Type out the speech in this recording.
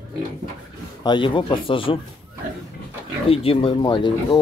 А его посажу. Иди, мой маленький.